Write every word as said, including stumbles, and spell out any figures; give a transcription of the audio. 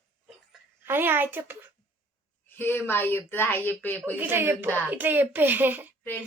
అని హాయ్ చెప్పు. ఏ మా చెప్తుందా? హాయ్ చెప్పే పొజిషన్ ఇట్లా చెప్పు. ఉందా? ఇట్లా చెప్పే. ఫ్రెండ్స్.